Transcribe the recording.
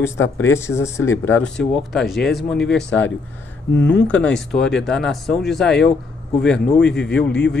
Está prestes a celebrar o seu 80º aniversário. Nunca na história da nação de Israel governou e viveu livre.